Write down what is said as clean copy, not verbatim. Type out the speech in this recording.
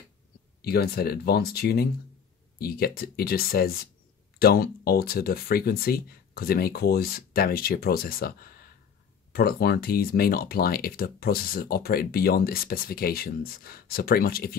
You go inside advanced tuning, it just says don't alter the frequency because it may cause damage to your processor. Product warranties may not apply if the processor operated beyond its specifications. So pretty much if